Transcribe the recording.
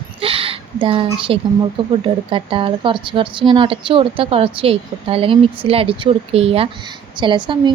ഇതാ ശിഖമ്മോൾക്ക് ഫുഡ് കൊടുക്കട്ടെ. ആൾ കുറച്ച് കുറച്ച് ഇങ്ങനെ ഉടച്ച് കൊടുത്താൽ കുറച്ച് കഴിക്കൂട്ടോ, അല്ലെങ്കിൽ മിക്സിയിൽ അടിച്ചു കൊടുക്കുക ചെയ്യുക. ചില സമയം.